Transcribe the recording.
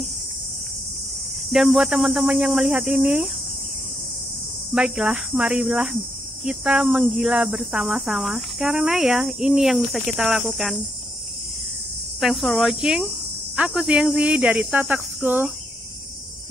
Dan buat teman-teman yang melihat ini, baiklah, marilah kita menggila bersama-sama. Karena ya, ini yang bisa kita lakukan. Thanks for watching. Aku Ziangzi dari Tatak School.